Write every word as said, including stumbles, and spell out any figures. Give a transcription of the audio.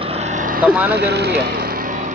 कमाना जरूरी है।